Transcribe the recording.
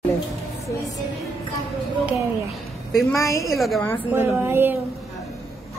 Sí. Qué bien. Firma ahí y lo que van haciendo. Bueno, ahí.